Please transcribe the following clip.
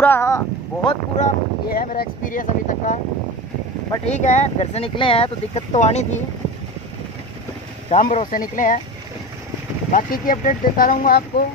बहुत बुरा ये है मेरा एक्सपीरियंस अभी तक का, पर ठीक है, घर से निकले हैं तो दिक्कत तो आनी थी, राम भरोसे निकले हैं। बाकी की अपडेट देता रहूँगा आपको।